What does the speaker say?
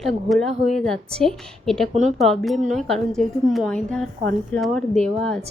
ঘোলা হয়ে যাচ্ছে, এটা কোনো প্রবলেম নয়, কারণ যেহেতু ময়দা আর কর্নফ্লাওয়ার দেওয়া আছে।